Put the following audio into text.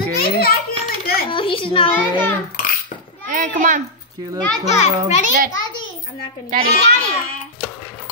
Okay. This is actually really good. Oh, you should not. Okay. Aaron, come on. Caleb, come on. Ready? Daddy. I'm not gonna. Daddy. Daddy.